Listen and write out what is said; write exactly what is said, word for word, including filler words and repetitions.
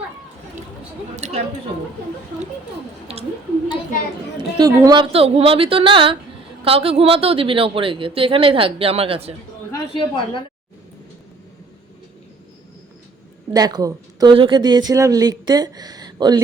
তুই ঘুমাব তো, ঘুমাবি তো না, কাউকে ঘুমাতেও দিবি না উপরে গিয়ে, তুই এখানেই থাকবি আমার কাছে। দেখো, তোজোকে দিয়েছিলাম লিখতে, ও।